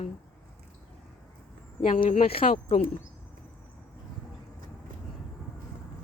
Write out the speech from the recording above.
ยังไม่เข้ากลุ่ม